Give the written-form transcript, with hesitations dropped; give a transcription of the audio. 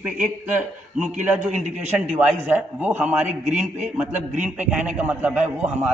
पे एक नुकीला जो इंडिकेशन डिवाइस है वो हमारे ग्रीन पे, मतलब ग्रीन पे कहने का मतलब है वो हमारा।